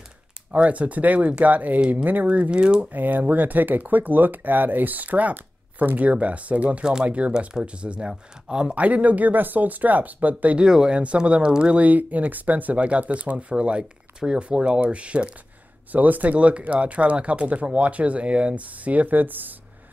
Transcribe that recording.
All right, so today we've got a mini review and we're going to take a quick look at a strap from GearBest. So going through all my GearBest purchases now. I didn't know GearBest sold straps, but they do, and some of them are really inexpensive. I got this one for like $3 or $4 shipped. So let's take a look, try it on a couple different watches and see if it's